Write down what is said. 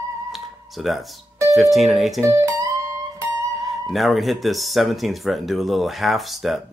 So that's 15 and 18. Now we're gonna hit this 17th fret and do a little half step.